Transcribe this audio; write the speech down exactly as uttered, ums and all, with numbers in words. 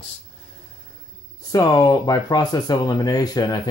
So by process of elimination, I think.